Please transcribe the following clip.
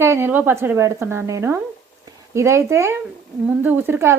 నిల్వ పచ్చడి పెడుతున్నాను నేను. ఇదైతే ముందు ఉసిరికాయలు.